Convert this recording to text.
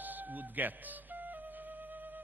Would get.